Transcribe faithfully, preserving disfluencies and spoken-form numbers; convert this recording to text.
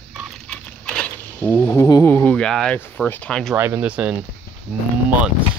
Ooh, guys, first time driving this in months.